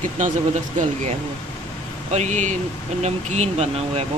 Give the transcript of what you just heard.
कितना ज़बरदस्त गल गया है वो, और ये नमकीन बना हुआ है।